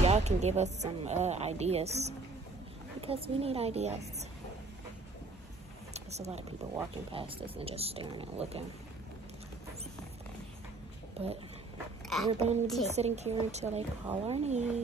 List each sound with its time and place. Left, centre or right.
0.0 s speech: centre
5.9 s speech: centre
11.2 s dog: centre
12.3 s speech: centre